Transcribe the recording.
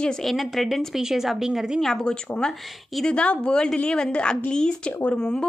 என்ன threaten species அப்படிங்கிறது ஞாபகம் வச்சுக்கோங்க. இதுதான் வேர்ல்டுலேயே வந்து அட்லீஸ்ட் ஒரு ரொம்ப